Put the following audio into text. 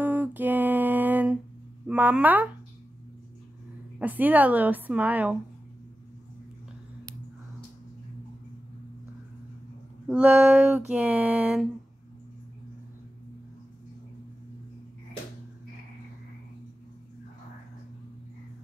Logan. Mama? I see that little smile. Logan.